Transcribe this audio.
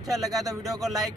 अच्छा लगा तो वीडियो को लाइक।